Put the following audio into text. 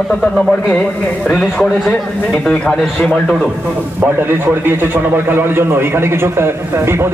77 নম্বরকে release করেছে, কিন্তু এখানে শিমল টুডু বলটা রিলিজ করে দিয়েছে 6 নম্বর খেলোয়াড়ের জন্য। এখানে কিছু একটা বিপদ।